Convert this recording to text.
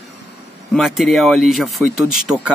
O material ali já foi todo estocado.